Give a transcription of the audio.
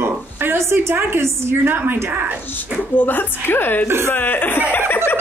I don't say dad because you're not my dad. Well, that's good, but...